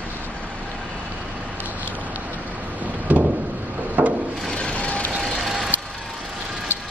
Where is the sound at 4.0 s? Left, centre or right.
Right.